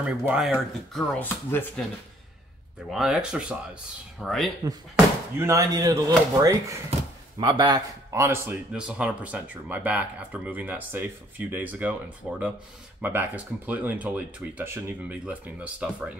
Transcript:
Why are the girls lifting? They want to exercise, right? You and I needed a little break. My back, honestly, this is 100% true. My back, after moving that safe a few days ago in Florida, my back is completely and totally tweaked. I shouldn't even be lifting this stuff right